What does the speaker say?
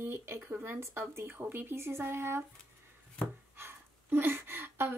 Equivalents of the Hobii pieces that I have. Of